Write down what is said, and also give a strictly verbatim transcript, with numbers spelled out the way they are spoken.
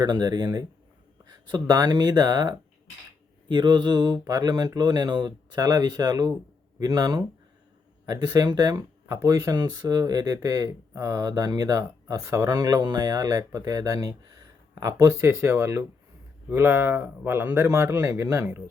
జరిగింది. సో దాని మీద ఈరోజు పార్లమెంట్లో నేను చాలా విషయాలు విన్నాను. At the same time oppositions ఏదైతే దాని మీద ఆ సవరణలు ఉన్నాయా లేకపోతే దాన్ని అపోజ్ చేసేవాళ్ళు, ఇలా వాళ్ళందరి మాటలు నేను విన్నాను ఈరోజు.